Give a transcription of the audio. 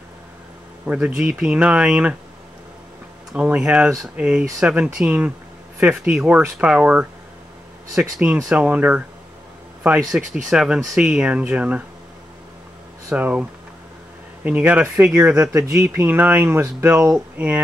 Where the GP9 only has a 1750 horsepower 16-cylinder 567C engine. So, and you got to figure that the GP9 was built in